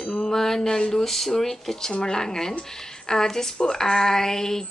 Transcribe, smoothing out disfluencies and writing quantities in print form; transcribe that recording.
Menelusuri Kecemerlangan. This book I